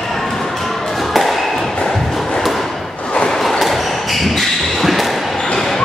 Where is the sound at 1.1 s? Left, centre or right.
Centre.